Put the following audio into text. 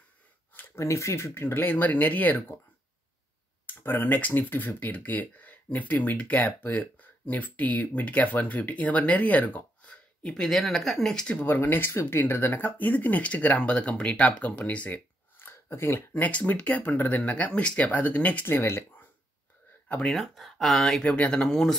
இப்போ நிஃப்டி 50ன்றல இது மாதிரி நிறைய இருக்கும். பாருங்கள், நெக்ஸ்ட் நிஃப்டி 50 இருக்குது, Nifty mid cap, Nifty mid cap 150, இந்த மாதிரி நிறைய இருக்கும். இப்போ இது என்னன்னாக்கா நெக்ஸ்ட் இப்போ பாருங்கள், நெக்ஸ்ட் 50ன்றதுனாக்கா இதுக்கு நெக்ஸ்ட் இருக்கிற 50 company, top companies, ஓகேங்களா. நெக்ஸ்ட் மிட் கேப்ன்றது என்னக்கா மிக்ஸ் கேப், அதுக்கு நெக்ஸ்ட் லெவலு. அப்படின்னா இப்போ எப்படி அந்த நான் மூணு.